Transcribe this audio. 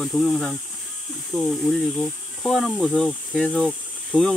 동영상 또 올리고 커가는 모습 계속.